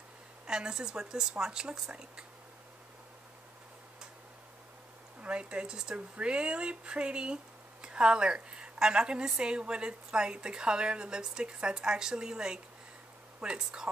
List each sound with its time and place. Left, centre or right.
0.5 s a woman's voice: centre
5.2 s a woman's voice: right